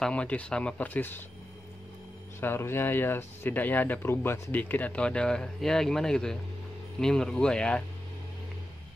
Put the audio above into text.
Sama cuy, sama persis. Seharusnya ya setidaknya ada perubahan sedikit atau ada ya gimana gitu ya. Ini menurut gua ya.